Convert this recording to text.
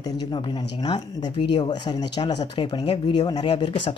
தெரிஞ்சுக்கணும் அப்படின்னு நினச்சிங்கன்னா இந்த வீடியோவை, சாரி, இந்த சேனலை சப்ஸ்கிரைப் பண்ணுங்கள். வீடியோவை நிறையா பேருக்கு.